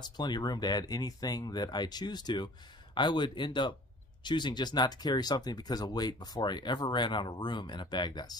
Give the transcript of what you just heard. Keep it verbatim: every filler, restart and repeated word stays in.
Plenty of room to add anything that I choose to. I would end up choosing just not to carry something because of weight before I ever ran out of room in a bag that